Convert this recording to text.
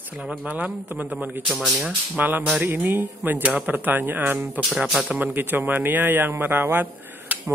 Selamat malam teman-teman Kicaumania. Malam hari ini menjawab pertanyaan beberapa teman Kicaumania yang merawat.